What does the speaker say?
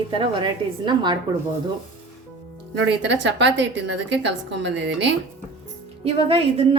ಈ ಥರ ವೆರೈಟೀಸ್ನ ಮಾಡಿಕೊಡ್ಬೋದು. ನೋಡಿ, ಈ ಥರ ಚಪಾತಿ ಹಿಟ್ಟಿನ ಅದಕ್ಕೆ ಕಲ್ಸ್ಕೊಂಬಂದಿದ್ದೀನಿ. ಇವಾಗ ಇದನ್ನು.